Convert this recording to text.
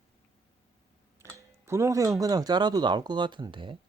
분홍색은 그냥 짜라도 나올 것 같은데.